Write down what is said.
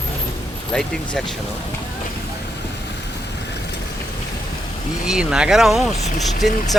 Lighting section. ఈ నగరం సృష్టించ.